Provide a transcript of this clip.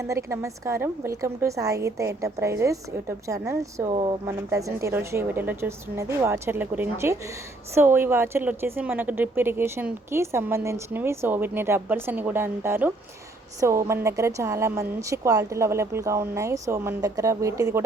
అందరికీ నమస్కారం. Welcome to Sai Geetha enterprises YouTube channel. So మనం ప్రజెంట్ ఈరోజు ఈ వీడియోలో చూస్తున్నది వాచర్ల గురించి. సో ఈ వాచర్లు వచ్చేసి మనకు డ్రిప్ ఇరిగేషన్కి సంబంధించినవి. సో వీటిని రబ్బర్స్ అని కూడా అంటారు. సో మన దగ్గర చాలా మంచి క్వాలిటీలు అవైలబుల్గా ఉన్నాయి. సో మన దగ్గర వీటిది కూడా.